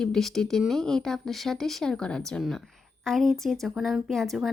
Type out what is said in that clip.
বৃষ্টির দিনে এটা আপনার সাথে শেয়ার করার জন্য। আর এই যে যখন আমি পেঁয়াজু।